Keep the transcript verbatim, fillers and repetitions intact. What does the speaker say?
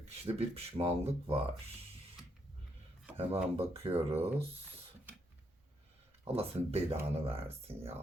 Kişide bir pişmanlık var. Hemen bakıyoruz. Allah senin belanı versin ya.